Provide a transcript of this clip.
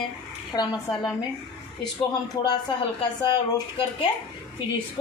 खड़ा मसाला में इसको हम थोड़ा सा हल्का सा रोस्ट करके फिर इसको।